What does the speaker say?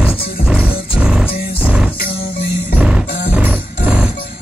To the club, tryna dance up on me. I.